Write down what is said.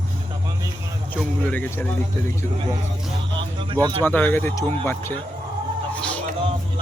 চোঙগুলো রেখেছে। আর এদিকটা দেখছি তো বক্স বক্স বাঁধা হয়ে গেছে, চোঙ বাঁধছে।